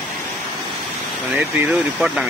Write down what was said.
நேற்று இரவு ரிப்போர்ட் நாங்கள்.